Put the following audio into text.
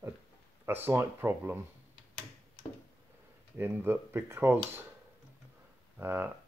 A slight problem in that because